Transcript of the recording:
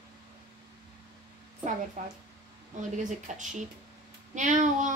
5 out of 5. Only because it cuts sheep. Now,